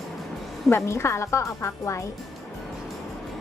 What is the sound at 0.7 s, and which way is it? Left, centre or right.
Speech, left.